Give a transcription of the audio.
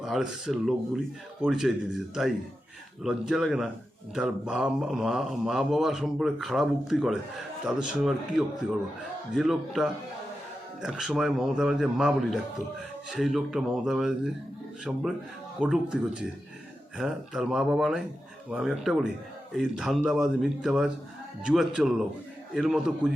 আরএসএসের লোকগুলি পরিচয় দিতেছে। তাই লজ্জা লাগে না? তার মা বাবা সম্পর্কে খারাপ উক্তি করে, তাদের সঙ্গে আর কী উক্তি করবো? যে লোকটা একসময় মমতা ব্যানার্জি মা বলি ডাকতো, সেই লোকটা মমতা ব্যানার্জি সম্পর্কে কটূক্তি করছে। হ্যাঁ, তার মা বাবা নেই। আমি একটা বলি, এই ধান্দাবাজ, মিথ্যাবাজ, জুয়াচ্চর লোক, এর মতো।